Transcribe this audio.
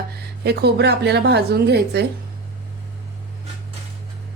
हे खोबरं आपल्याला भाजून घ्यायचंय.